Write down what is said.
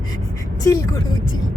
চিল করবো, চিল।